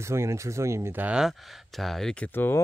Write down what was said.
줄송이는 줄송이입니다. 자, 이렇게 또.